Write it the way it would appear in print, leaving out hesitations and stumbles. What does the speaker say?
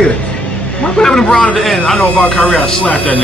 What happened to Bron at the end? I know about Kyrie, I slapped that.